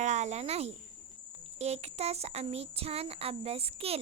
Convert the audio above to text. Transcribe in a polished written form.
आला नाही. एक तास आम्ही छान अभ्यास केला.